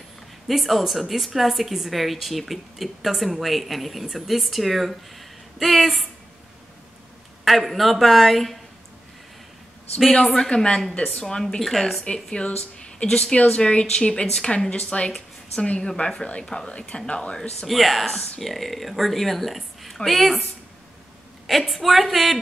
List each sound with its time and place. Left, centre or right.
0.5 s a woman's voice: centre
7.4 s a woman's voice: centre
10.3 s a woman's voice: centre
10.8 s a woman's voice: centre
12.0 s a woman's voice: centre
17.6 s a woman's voice: centre
21.5 s a woman's voice: centre